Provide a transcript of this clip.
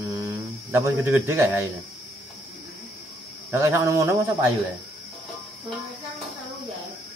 Dapat gede-gede kayak ini. Lah kayak sak ngono-ngono masa payu ya? Pemirsa telu ya.